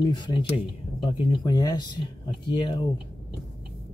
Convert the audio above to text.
Em frente aí. Para quem não conhece, aqui é o